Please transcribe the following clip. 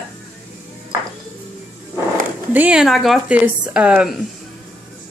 Then I got this.